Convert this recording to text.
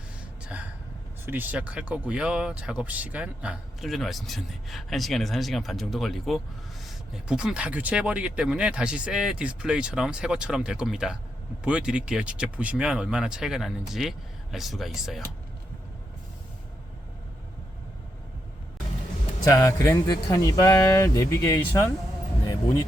자, 수리 시작할 거고요. 작업 시간, 좀 전에 말씀드렸네. 1시간에서 1시간 반 정도 걸리고, 네, 부품 다 교체해버리기 때문에 다시 새 디스플레이처럼 새 것처럼 될 겁니다. 보여드릴게요. 직접 보시면 얼마나 차이가 나는지 알 수가 있어요. 자, 그랜드 카니발 내비게이션, 네, 모니터.